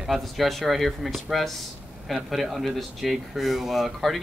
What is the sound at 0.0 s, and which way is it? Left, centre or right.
Speech, centre.